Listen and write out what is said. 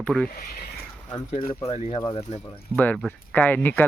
पूर्वी? आमच्या इकडे पळाली, ह्या भागात नाही पळाली. बर बर काय निकाल?